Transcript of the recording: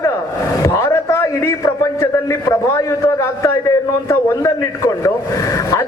ಭಾರತ ಇಡೀ ಪ್ರಪಂಚದಲ್ಲಿ ಪ್ರಭಾವಿತವಾಗಿ ಆಗ್ತಾ ಇದೆ ಎನ್ನುವಂಥ ಒಂದನ್ನಿಟ್ಕೊಂಡು.